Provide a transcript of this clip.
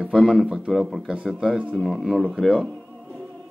Fue manufacturado por Caseta, este no lo creo.